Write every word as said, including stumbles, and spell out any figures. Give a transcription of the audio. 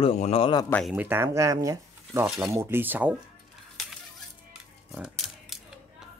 Lượng của nó là bảy mươi tám gam nhé. Đọt là một ly sáu. Đấy.